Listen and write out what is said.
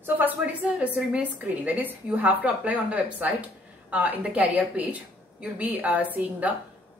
So first one is a resume screening. That is, you have to apply on the website in the career page. You'll be seeing the